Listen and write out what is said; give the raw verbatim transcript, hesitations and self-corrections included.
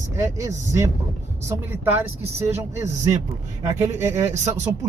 É exemplo. São militares que sejam exemplo. É aquele, é, é, são, são